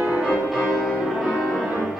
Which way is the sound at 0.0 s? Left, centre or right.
Centre.